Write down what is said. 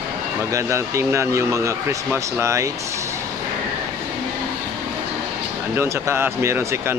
Magandang tingnan yung mga Christmas lights. Andun sa taas, meron si